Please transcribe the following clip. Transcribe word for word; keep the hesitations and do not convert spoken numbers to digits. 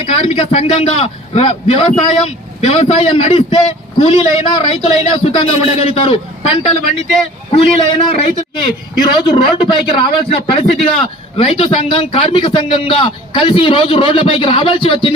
కార్మిక సంఘంగా ర- వ్యవసాయం వ్యవసాయం నడిస్తే కూలీలైనా రైతులైనా సుఖంగా ఉండగలుగుతారు. పంటలు పండితే కూలీలైనా రైతులకి ఈ రోజు రోడ్డు పైకి రావాల్సిన పరిస్థితిగా రైతు సంఘం, కార్మిక సంఘంగా కలిసి ఈ రోజు రోడ్లపైకి రావాల్సి వచ్చింది.